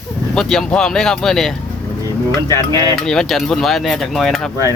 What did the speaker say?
บ่เตรียมพร้อมเลยครับมื้อนี้ วันนี้มือวันจันทร์ไง มื้อนี้วันจันทร์วุ่นวายแน่จักหน่อยนะครับ ไว้